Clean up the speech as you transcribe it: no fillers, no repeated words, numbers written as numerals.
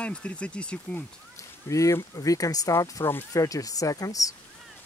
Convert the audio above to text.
С 30 секунд. We can start from 30 seconds.